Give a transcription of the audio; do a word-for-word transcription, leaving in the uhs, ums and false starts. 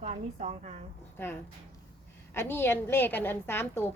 ก่อนมีสองหาง ค่ะ อันนี้อันเลขอันอันสามตัว